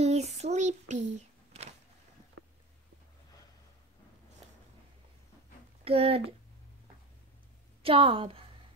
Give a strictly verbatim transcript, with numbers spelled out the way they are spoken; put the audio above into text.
Sleepy. Good job.